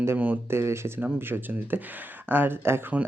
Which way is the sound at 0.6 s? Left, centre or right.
Right.